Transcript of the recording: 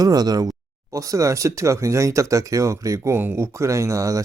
하더라고요. 버스가 시트가 굉장히 딱딱해요. 그리고 우크라이나.